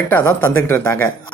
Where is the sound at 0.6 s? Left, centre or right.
Left.